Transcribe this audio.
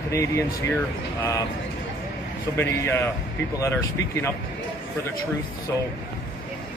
Canadians here, so many people that are speaking up for the truth. So.